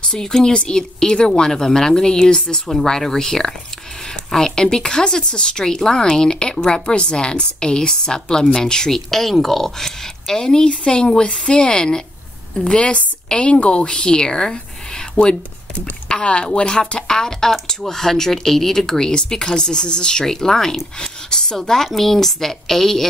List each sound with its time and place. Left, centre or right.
0.2 s speech: centre
0.5 s speech: left
8.9 s a woman's voice: centre; by 13.8 s left
13.8 s speech: left
15.1 s speech: left
15.8 s a woman's voice: left
17.1 s speech: centre
20.2 s speech: centre
21.5 s speech: centre